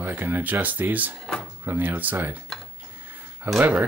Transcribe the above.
I can adjust these from the outside. However,